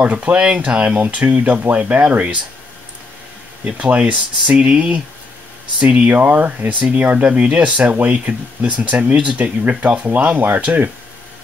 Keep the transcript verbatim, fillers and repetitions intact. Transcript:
Hours of playing time on two double A batteries. It plays C D, C D R, and C D R W discs. That way you could listen to that music that you ripped off of LimeWire too.